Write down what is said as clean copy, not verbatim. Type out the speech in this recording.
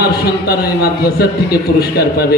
সন্তান এই মাদ্রাসার থেকে পুরস্কার পাবে।